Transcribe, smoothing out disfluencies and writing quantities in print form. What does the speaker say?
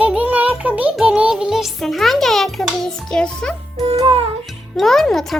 İstediğin ayakkabıyı deneyebilirsin. Hangi ayakkabıyı istiyorsun? Mor. Mor mu?